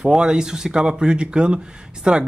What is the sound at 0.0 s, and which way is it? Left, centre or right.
Speech, centre.